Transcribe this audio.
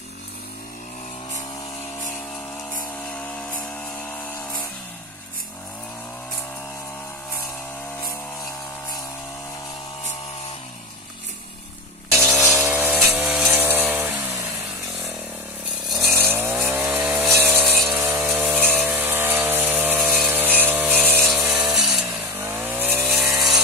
(no speech)